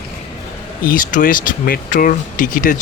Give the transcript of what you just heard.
East West মেট্রোর টিকিটের।